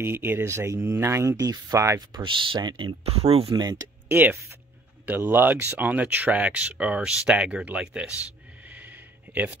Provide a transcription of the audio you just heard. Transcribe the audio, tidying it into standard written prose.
It is a 95% improvement if the lugs on the tracks are staggered like this. If